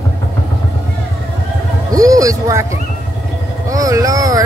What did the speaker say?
Ooh, it's rocking. Oh, Lord.